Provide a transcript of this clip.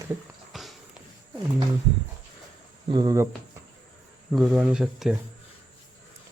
आणि गुरु गप, गुरु आणि शक्ती आहे.